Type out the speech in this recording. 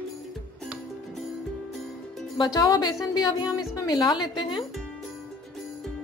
बचा हुआ बेसन भी अभी हम इसमें मिला लेते हैं।